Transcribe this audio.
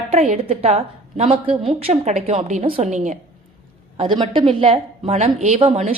பற்றை எடுத்துட்டா நமக்கு மோட்சம் கிடைக்கும் அப்படின்னு சொன்னீங்க. அது மட்டும் இல்ல, மனம் ஏவ.